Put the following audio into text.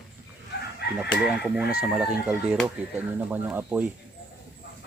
Pinakuluan ko muna sa malaking kaldero. Kita nyo naman yung apoy.